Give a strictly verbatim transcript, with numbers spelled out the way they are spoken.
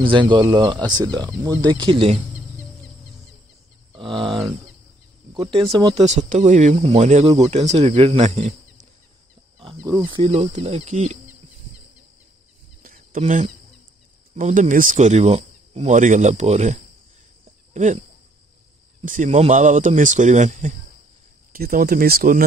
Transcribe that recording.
ଯାଏଁ ଗଲ, ଆସିଲ, ମୁଁ ଦେଖିଲି। ଗୋଟେ ଜିନିଷ ମୋତେ ସତ କହିବି, ମୁଁ ମରିବା ଆଗରୁ ଗୋଟେ ଜିନିଷ ରିଗ୍ରେଟ୍ ନାହିଁ। ଆଗରୁ ଫିଲ୍ ହେଉଥିଲା କି ତମେ ମୋତେ ମିସ୍ କରିବ ମୁଁ ମରିଗଲା ପରେ। ଏବେ ସି ମୋ ମା ବାବା ତ ମିସ୍ କରିବେନି, କିଏ ତ ମୋତେ ମିସ୍ କରୁନା।